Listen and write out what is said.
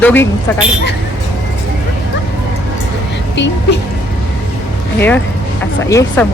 दोघी सकाळी. Pink pink. हे असं ये समोर.